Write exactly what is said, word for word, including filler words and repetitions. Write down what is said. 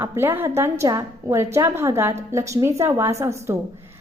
आपल्या हातांच्या वरच्या भागात लक्ष्मीचा वास असतो.